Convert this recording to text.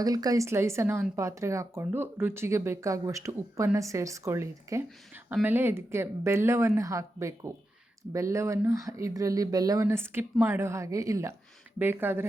ಹಾಗಲಕಾಯಿ ಸ್ಲೈಸನ್ನು ಒಂದು ಪಾತ್ರೆಗೆ ಹಾಕ್ಕೊಂಡು ರುಚಿಗೆ ಬೇಕಾಗುವಷ್ಟು ಉಪ್ಪನ್ನು ಸೇರಿಸ್ಕೊಳ್ಳಿ ಇದಕ್ಕೆ. ಆಮೇಲೆ ಇದಕ್ಕೆ ಬೆಲ್ಲವನ್ನು ಹಾಕಬೇಕು. ಬೆಲ್ಲವನ್ನು ಇದರಲ್ಲಿ ಬೆಲ್ಲವನ್ನು ಸ್ಕಿಪ್ ಮಾಡೋ ಹಾಗೆ ಇಲ್ಲ, ಬೇಕಾದರೆ.